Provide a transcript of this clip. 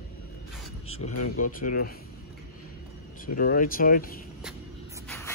Just go ahead and go to the right side.